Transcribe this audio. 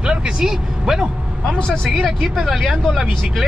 Claro que sí. Bueno, vamos a seguir aquí pedaleando la bicicleta.